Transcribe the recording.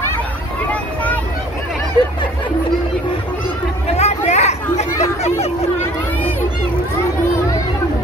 Kelada.